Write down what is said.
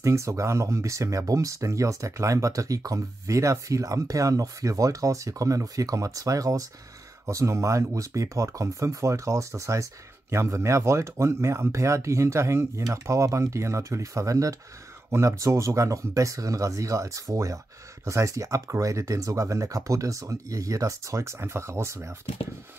Ding sogar noch ein bisschen mehr Bums, denn hier aus der kleinen Batterie kommt weder viel Ampere noch viel Volt raus. Hier kommen ja nur 4,2 raus. Aus dem normalen USB-Port kommen 5 Volt raus. Das heißt, hier haben wir mehr Volt und mehr Ampere, die hinterhängen, je nach Powerbank, die ihr natürlich verwendet. Und habt so sogar noch einen besseren Rasierer als vorher. Das heißt, ihr upgradet den sogar, wenn der kaputt ist und ihr hier das Zeugs einfach rauswerft.